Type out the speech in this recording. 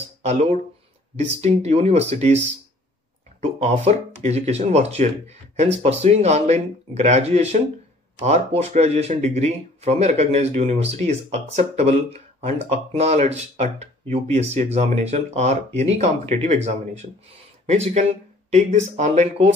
Allowed distinct universities to offer education virtually. Hence, pursuing online graduation or post-graduation degree from a recognized university is acceptable and acknowledged at UPSC examination or any competitive examination. Means you can take this online course.